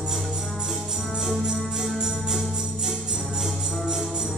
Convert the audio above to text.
(no speech)